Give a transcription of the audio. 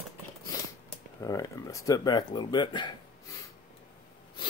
Alright, I'm going to step back a little bit.